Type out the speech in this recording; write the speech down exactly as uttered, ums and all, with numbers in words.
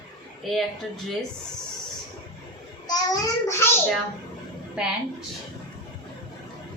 এই একটা ড্রেস, এটা প্যান্ট।